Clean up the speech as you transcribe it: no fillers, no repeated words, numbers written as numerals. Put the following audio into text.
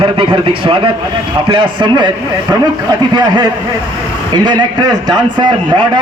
हार्दिक हार्दिक स्वागत. आपल्या समवेत प्रमुख अतिथी आहेत Indian actress, dancer, model.